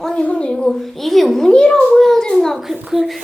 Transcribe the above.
아니 근데 이게 운이라고 해야 되나?